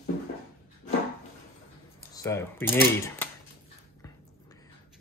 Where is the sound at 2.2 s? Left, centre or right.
Centre.